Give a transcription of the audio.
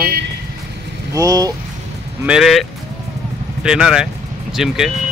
वो मेरे ट्रेनर है जिम के।